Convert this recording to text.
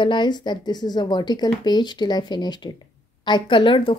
Realized that this is a vertical page till I finished it. I colored the